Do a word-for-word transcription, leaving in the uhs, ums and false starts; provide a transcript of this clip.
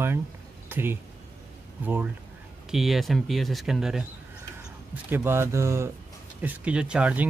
Point three volt की ये S M P S इसके अंदर है। उसके बाद इसकी जो चार्जिंग।